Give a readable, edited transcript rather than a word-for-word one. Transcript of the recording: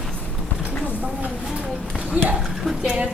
พี่หนุ่มต้องงงแน่เลยเหี้ยคุณเจน